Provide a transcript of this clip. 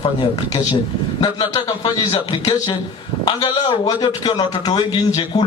Fanya application na tunataka mfanye hizi application angalau wajua, tukiwa na watoto wengi nje kule.